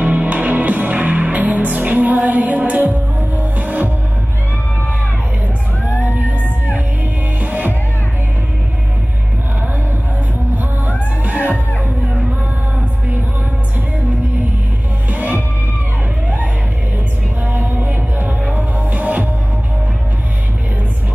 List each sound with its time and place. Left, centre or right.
0.0 s music: right
7.3 s music: right
10.5 s music: right
15.0 s music: right
17.4 s music: right